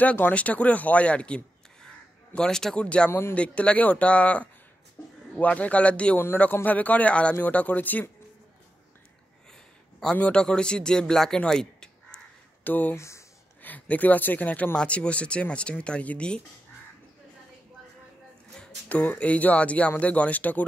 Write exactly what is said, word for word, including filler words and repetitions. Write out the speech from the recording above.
গণেশ ঠাকুরের হয় আর কি। গণেশ ঠাকুর যেমন দেখতে লাগে ওটা ওয়াটার কালার দিয়ে অন্যরকমভাবে করে, আর আমি ওটা করেছি আমি ওটা করেছি যে black and white. তো দেখতে পাচ্ছ এখানে একটা মাছি বসেছে, মাছিটা আমি তাড়িয়ে দিই। তো এই যে আজকে আমাদের গণেশ ঠাকুর।